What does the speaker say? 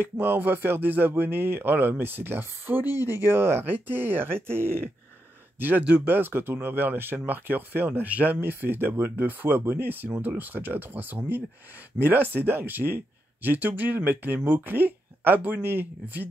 Avec moi, on va faire des abonnés. Oh là, mais c'est de la folie, les gars. Arrêtez, arrêtez. Déjà, de base, quand on a ouvert la chaîne Marqueur Fait, on n'a jamais fait de faux abonnés. Sinon, on serait déjà à 300 000. Mais là, c'est dingue. J'ai été obligé de mettre les mots-clés. Abonnés, vidéo.